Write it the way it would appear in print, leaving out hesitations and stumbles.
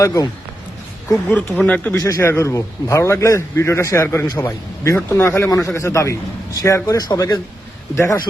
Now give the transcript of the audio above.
আলাইকুম। খুব গুরুত্বপূর্ণ একটু বিষয় শেয়ার করব, ভালো লাগলে ভিডিওটা শেয়ার করেন সবাই। বৃহত্তর নোয়াখালী মানুষের কাছে দাবি, শেয়ার করে সবাইকে দেখার।